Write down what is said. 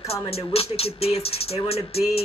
Come and they wish they could be us. They wanna be.